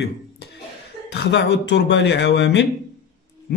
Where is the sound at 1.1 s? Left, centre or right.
Left.